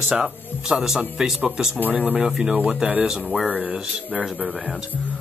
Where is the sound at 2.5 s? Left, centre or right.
Right.